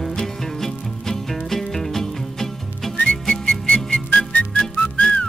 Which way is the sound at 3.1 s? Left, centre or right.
Left.